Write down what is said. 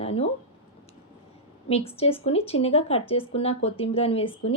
Mix చేసుకుని చిన్నగా cut చేసుకున్న కొత్తిమీరని వేసుకుని.